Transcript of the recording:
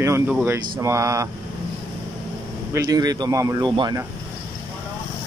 Binondo guys, sa mga building rito, mga luma na.